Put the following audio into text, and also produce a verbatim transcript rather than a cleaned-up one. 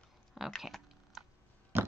Okay.